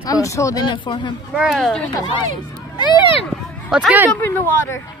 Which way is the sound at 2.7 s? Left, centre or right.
Left.